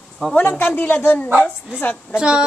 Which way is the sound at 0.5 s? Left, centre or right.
Left.